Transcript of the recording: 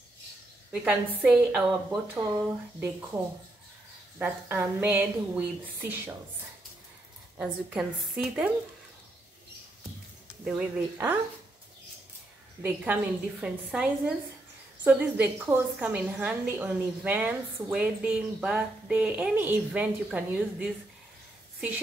We can say our bottle decor that are made with seashells. As you can see them, the way they are, they come in different sizes. So these decors come in handy on events, wedding, birthday, any event you can use these seashells.